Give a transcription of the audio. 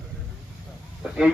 এই।